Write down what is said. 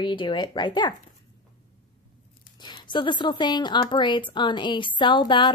You do it right there. So this little thing operates on a cell battery.